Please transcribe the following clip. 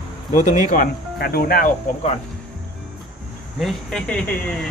ดูตรงนี้ก่อนดูหน้าอกผมก่อน นี่